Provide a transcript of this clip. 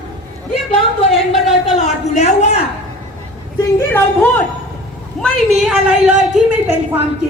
เรียกร้องตัวเองมาโดยตลอดอยู่แล้วว่า สิ่งที่เราพูด ไม่มีอะไรเลยที่ไม่เป็นความจริง